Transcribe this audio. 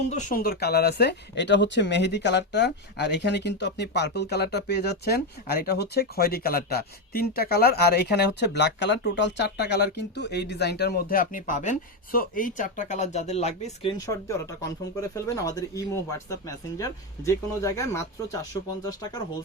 সুন্দর সুন্দর কালার আছে। এটা হচ্ছে মেহেদি কালারটা, আর এখানে কিন্তু আপনি পার্পল কালারটা পেয়ে যাচ্ছেন, আর এটা হচ্ছে খয়েরি কালারটা। তিনটা কালার, আর এখানে হচ্ছে black colour. Total চারটা কালার কিন্তু এই ডিজাইনটার মধ্যে আপনি পাবেন। সো এই চারটা কালার যাদের লাগবে স্ক্রিনশট দিয়ে ওটা কনফার্ম করে ফেলবেন। আমাদের ইমো, হোয়াটসঅ্যাপ, মেসেঞ্জার যে কোনো জায়গায় মাত্র 450 টাকার।